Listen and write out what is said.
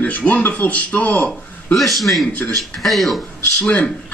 This wonderful store, listening to this pale, slim,